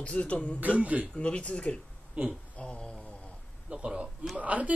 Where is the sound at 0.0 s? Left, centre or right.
Left.